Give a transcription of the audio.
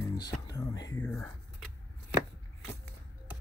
Down here.